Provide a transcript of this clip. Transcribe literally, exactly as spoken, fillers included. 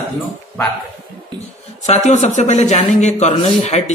साथियों बात करेंगे। साथियों, सबसे पहले जानेंगे कोरोनरी हार्ट।